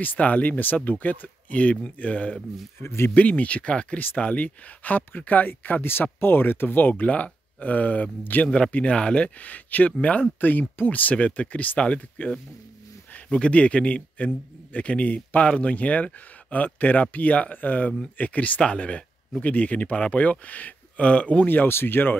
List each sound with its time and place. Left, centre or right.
0.0 s a man's voice: left
2.8 s speech: left
3.2 s a man's voice: left
8.6 s a man's voice: left
21.5 s speech: left